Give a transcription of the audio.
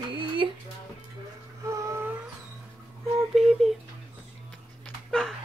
Oh, baby.